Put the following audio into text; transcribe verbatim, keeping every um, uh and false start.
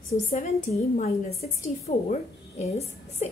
So seventy minus sixty-four is six.